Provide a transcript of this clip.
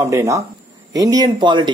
அப்படின்னா Indian polity.